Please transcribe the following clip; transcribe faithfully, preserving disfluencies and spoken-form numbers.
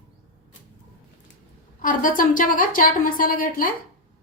अर्धा चमचा बघा चाट मसाला घेतलाय.